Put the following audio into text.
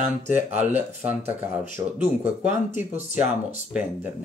Al fantacalcio. Dunque, quanti possiamo spenderne?